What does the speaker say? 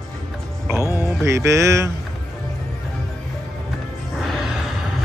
Oh, baby.